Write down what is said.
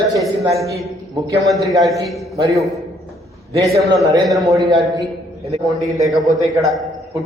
చేసిన దానికి ముఖ్యమంత్రి గారికి మరియు దేశంలో నరేంద్ర మోడీ గారికి ఎందుకోండి, లేకపోతే ఇక్కడ.